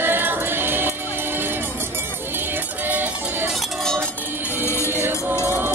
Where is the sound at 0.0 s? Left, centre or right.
Right.